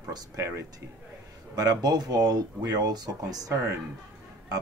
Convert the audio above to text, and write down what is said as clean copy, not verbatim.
Prosperity. But above all, we are also concerned.